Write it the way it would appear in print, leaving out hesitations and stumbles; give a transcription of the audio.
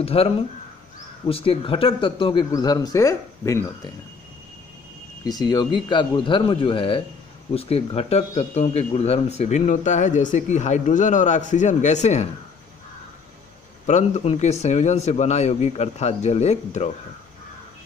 गुणधर्म उसके घटक तत्वों के गुणधर्म से भिन्न होते हैं। किसी यौगिक का गुणधर्म जो है उसके घटक तत्वों के गुणधर्म से भिन्न होता है। जैसे कि हाइड्रोजन और ऑक्सीजन गैसें हैं, परंतु उनके संयोजन से बना यौगिक अर्थात जल एक द्रव है।